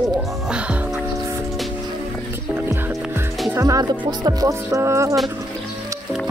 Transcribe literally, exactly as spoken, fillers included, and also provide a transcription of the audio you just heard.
Wah. Kita lihat di sana ada poster-poster.